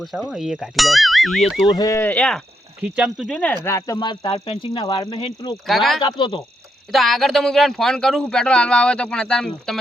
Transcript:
ઓછા હો, એ કાઢી જાય. ઈ એ ચોર હે યા ખીચામ તું જો ને, રાતે માર તાર પેન્સિંગ ના વાર મેં હેન પેલું કાકા? વાળ કાપતો તો. એ તો આગળ તો હું પેલાને ફોન કરું છું, પેટ્રોલ હાલવા આવે તો, પણ અત્યારે તમે.